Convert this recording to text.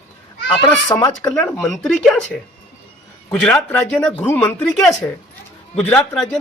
આપણા સમાજ કલ્યાણ મંત્રી ક્યાં છે? ગુજરાત રાજ્યના ગૃહમંત્રી ક્યાં છે? ગુજરાત રાજ્ય